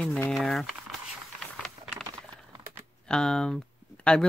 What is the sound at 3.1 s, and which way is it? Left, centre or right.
Speech, centre.